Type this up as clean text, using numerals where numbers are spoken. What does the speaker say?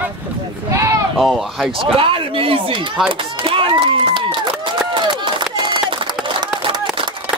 Oh, Hikes got him easy. Hikes got him easy.